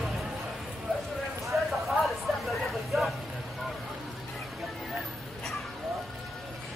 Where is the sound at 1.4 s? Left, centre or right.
Centre.